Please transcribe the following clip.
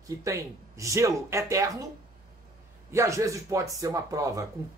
que tem gelo eterno, e às vezes pode ser uma prova com